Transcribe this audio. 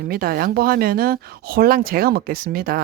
양보하면은 홀랑 제가 먹겠습니다.